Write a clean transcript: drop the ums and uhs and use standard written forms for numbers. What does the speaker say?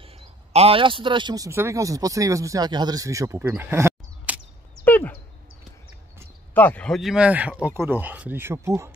A já se teda ještě musím převlíknout, jsem spocený, vezmu si nějaký hadry z free shopu, pojďme. Pojďme. Tak, hodíme oko do free shopu.